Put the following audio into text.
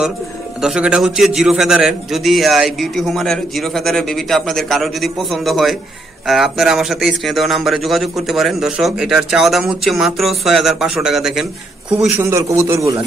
দর্শক, এটা হচ্ছে জিরো ফেদারের। যদি এই বিউটি হোমারের জিরো ফেদারের বেবিটা আপনাদের কারোর যদি পছন্দ হয়, আপনারা আমার সাথে স্ক্রিনে দেওয়া নাম্বারে যোগাযোগ করতে পারেন। দর্শক, এটার চাওয়া দাম হচ্ছে মাত্র 6500 টাকা। দেখেন খুবই সুন্দর কবুতরগুলো।